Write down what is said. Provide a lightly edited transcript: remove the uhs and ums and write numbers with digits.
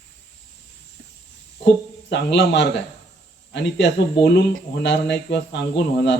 खूप चांगला मार्ग आहे आणि ते असं बोलून होणार नाही किंवा सांगून होणार.